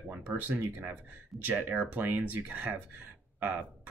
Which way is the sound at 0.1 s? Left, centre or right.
Right.